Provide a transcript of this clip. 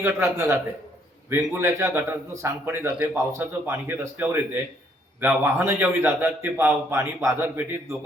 गटरातनं जाते, वेंगुर्ल्याच्या गटारातनं सांडपाणी जाते, पावसाचं पाणी हे रस्त्यावर येते. वाहनं ज्यावेळी जातात ते पाणी बाजारपेठेत लोक.